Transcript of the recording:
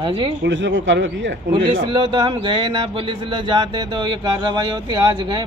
हाँ जी, पुलिस ने कोई कार्रवाई की है? पुलिस लो तो हम गए ना, पुलिस लो जाते तो ये कार्रवाई होती, आज गए।